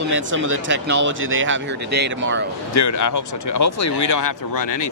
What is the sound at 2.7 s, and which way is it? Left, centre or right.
Speech, left.